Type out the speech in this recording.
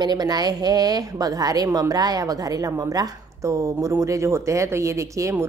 मैंने बनाए हैं बघारे ममरा या बघारेला ममरा, तो मुरमुरे जो होते हैं, तो ये देखिए।